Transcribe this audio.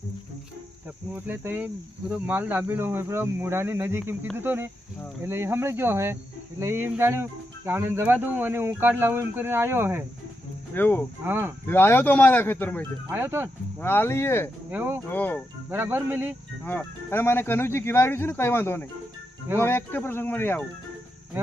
સપનું એટલે તે બધો માલ દાબેલો હોય, પેલો મૂડાની નજીક એમ કીધું તો ને, એટલે એ હમણાં ગયો હે, એટલે એ એમ જાણ્યું કે આને દવા દઉં અને હું કાઢ લાવું એમ કરીને આવ્યો હે. એવું? હા. એ આવ્યો તો મારા ખેતરમાં છે. આવ્યો તો ને? હાલી હે. એવું? હો. બરાબર મિલી. હા, અને મને કનુજી કીવાડ્યું છે ને, કઈ વાંધો નહીં, હું હવે એક પ્રસંગમાં નહીં આવું.